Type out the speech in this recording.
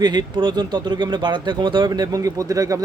Hit প্রয়োজন ততটুকু আপনি বাড়াতে কমাতে পারবেন এবং কি প্রতিটাকে।